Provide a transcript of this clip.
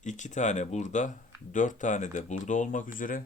2 tane burada, 4 tane de burada olmak üzere.